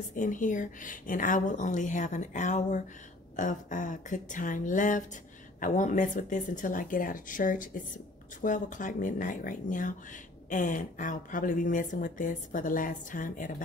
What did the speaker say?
In here, and I will only have an hour of cook time left. I won't mess with this until I get out of church. It's 12 o'clock midnight right now, and I'll probably be messing with this for the last time at about